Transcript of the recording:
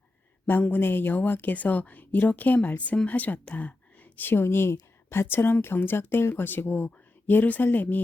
만군의 여호와께서 이렇게 말씀하셨다. 시온이 밭처럼 경작될 것이고 예루살렘이